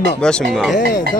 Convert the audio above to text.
باش ما.